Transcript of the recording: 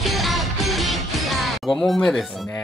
5問目ですね。